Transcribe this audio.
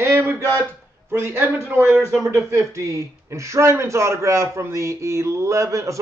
And we've got, for the Edmonton Oilers, number to 50, Enshrinement's autograph from the